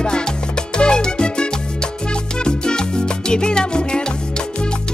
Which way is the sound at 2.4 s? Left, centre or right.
Left.